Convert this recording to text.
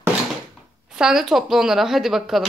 Sen de topla onlara. Hadi bakalım.